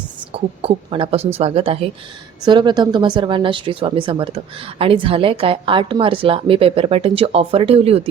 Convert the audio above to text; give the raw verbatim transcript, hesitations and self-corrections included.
खूप खूप मनापासून स्वागत आहे. सर्वप्रथम तुम्हा सर्वांना श्री स्वामी समर्थ. आणि झालंय काय, आठ मार्चला मी पेपर पॅटर्नची ऑफर ठेवली होती.